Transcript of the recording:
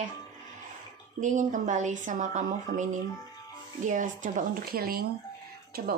Dia ingin kembali sama kamu, feminim. Dia coba untuk healing, coba.